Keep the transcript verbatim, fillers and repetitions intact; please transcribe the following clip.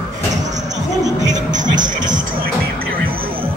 Your father will pay the price for destroying the Imperial rule.